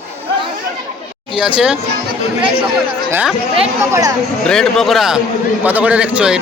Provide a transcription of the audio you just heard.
কি আছে? হ্যাঁ, ব্রেড পকোড়া। কত করে রেখছো?